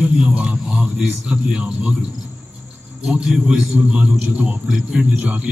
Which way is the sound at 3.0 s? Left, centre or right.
Centre.